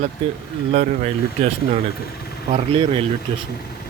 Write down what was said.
ഉള്ളൊരു railway സ്റ്റേഷനാണിത്, Parali railway station.